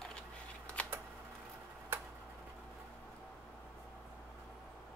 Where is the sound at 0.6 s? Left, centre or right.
Centre.